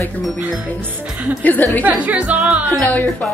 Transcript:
Like removing your face. Because then we can Pressure's on. No, you're fine.